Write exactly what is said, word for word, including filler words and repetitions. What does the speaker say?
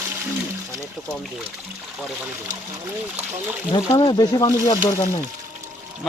পানি একটু কম দিয়ে পরে পানি দেবো। ভিয়েতনামে বেশি পানি দেওয়ার দরকার নেই।